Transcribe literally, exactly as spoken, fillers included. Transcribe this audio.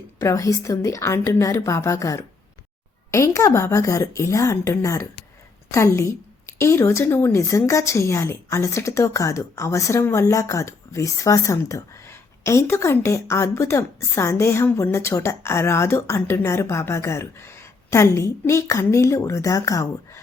ప్రవహిస్తుంది అంటున్నారు బాబాగారు. ఇంకా బాబాగారు ఇలా అంటున్నారు, తల్లి, ఈరోజు నువ్వు నిజంగా చేయాలి, అలసటతో కాదు, అవసరం వల్ల కాదు, విశ్వాసంతో. ఎందుకంటే అద్భుతం సందేహం ఉన్న చోట రాదు అంటున్నారు బాబాగారు. తల్లి, నీ కన్నీళ్లు వృధా కావు.